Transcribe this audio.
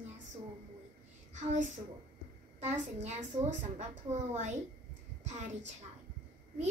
ញ្ញាសួរមួយ ហើយសួរ តើសញ្ញាសួរសម្រាប់ធ្វើអ្វី? ថារីឆ្លើយ។